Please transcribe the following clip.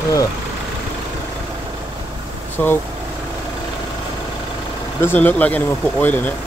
So, doesn't look like anyone put oil in it.